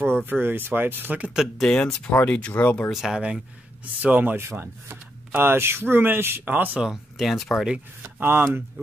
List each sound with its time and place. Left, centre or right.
0.3 s speech: right
1.3 s speech: centre
1.7 s speech: centre
2.9 s speech: centre
4.0 s speech: right
4.4 s speech: right
6.8 s speech: centre
8.0 s speech: right